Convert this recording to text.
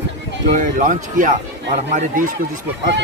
जो है लॉन्च किया और हमारे देश को जिसको फ़ख्र।